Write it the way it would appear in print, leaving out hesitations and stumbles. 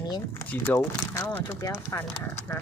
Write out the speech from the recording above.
面，鸡粥。然后我就不要翻它，拿。